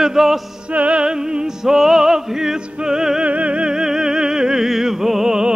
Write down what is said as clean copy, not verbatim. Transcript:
The sense of his favor.